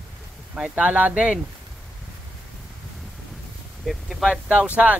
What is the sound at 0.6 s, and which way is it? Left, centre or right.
Speech, centre.